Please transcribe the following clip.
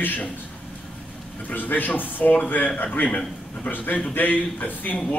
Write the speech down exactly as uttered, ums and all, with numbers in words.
The presentation for the agreement. The presentation today, the theme was.